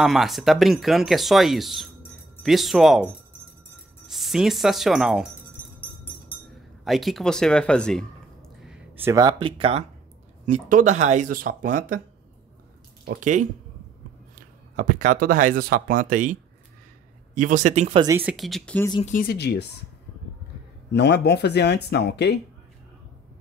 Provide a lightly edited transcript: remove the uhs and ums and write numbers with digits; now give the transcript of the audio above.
Ah, Márcio, você tá brincando que é só isso. Pessoal, sensacional. Aí o que que você vai fazer? Você vai aplicar em toda a raiz da sua planta, ok? Aplicar toda a raiz da sua planta aí. E você tem que fazer isso aqui de 15 em 15 dias. Não é bom fazer antes não, ok?